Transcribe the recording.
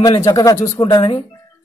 మిమ్మల్ని చక్కగా చూసుకుంటానని.